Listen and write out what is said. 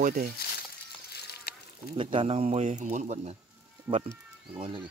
មួយទេលិចតែហ្នឹងមួយ មុនបិទមែន បិទ។ លិច។